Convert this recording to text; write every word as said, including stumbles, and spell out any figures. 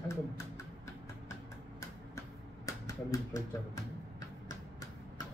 팔 번. 변이 결자거든요.